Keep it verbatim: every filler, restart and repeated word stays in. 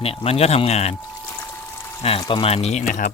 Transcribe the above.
เนี่ยมันก็ทำงาน อ่า ประมาณนี้นะครับ